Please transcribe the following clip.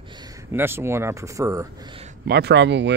And that's the one I prefer. My problem